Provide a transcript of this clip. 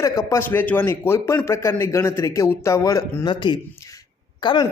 કપાસ વેચવાની કોઈ પણ પ્રકારની ગણતરી કે ઉતાવળ નથી, કારણ.